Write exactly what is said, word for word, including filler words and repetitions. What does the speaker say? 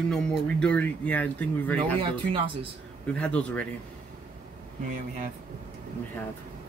No more. We already. Yeah, I think we've already had those. No, we have two N O S's. We've had those already. No, yeah, we have. We have.